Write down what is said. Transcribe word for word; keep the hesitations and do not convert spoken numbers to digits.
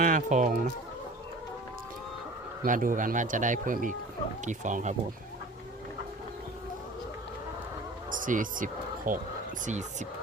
ห้าฟองเนาะ มาดูกันว่าจะได้เพิ่มอีกกี่ฟองครับผม สี่สิบหกสี่สิบ